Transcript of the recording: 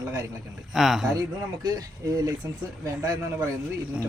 കാര്യങ്ങളൊക്കെ ഉണ്ട്. കാര്യം ഇത് നമുക്ക് ലൈസൻസ് വേണ്ട എന്നാണ് പറയുന്നത്.